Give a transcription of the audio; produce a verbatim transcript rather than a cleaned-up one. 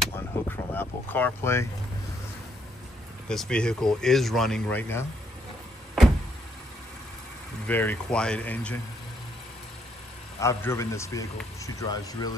Unhook from Apple CarPlay. This vehicle is running right now. Very quiet engine. I've driven this vehicle. She drives really